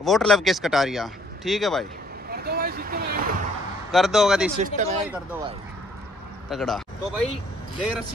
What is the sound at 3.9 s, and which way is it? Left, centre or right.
Speech, centre.